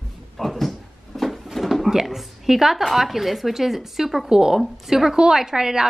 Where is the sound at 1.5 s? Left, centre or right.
Centre.